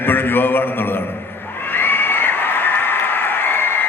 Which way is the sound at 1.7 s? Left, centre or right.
Left.